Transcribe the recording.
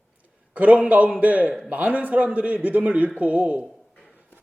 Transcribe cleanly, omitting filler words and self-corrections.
그런 가운데 많은 사람들이 믿음을 잃고.